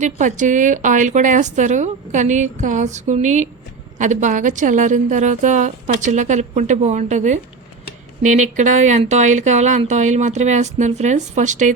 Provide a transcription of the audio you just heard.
పచ్చి ఆయిల్ కూడా వేస్తారు, కానీ కాసుకుని అది బాగా చల్లారిన తర్వాత పచ్చడిలో కలుపుకుంటే బాగుంటుంది. నేను ఇక్కడ ఎంత ఆయిల్ కావాలో అంత ఆయిల్ మాత్రమే వేస్తున్నాను ఫ్రెండ్స్. ఫస్ట్ అయితే.